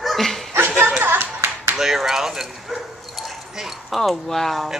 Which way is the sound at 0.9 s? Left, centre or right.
Right.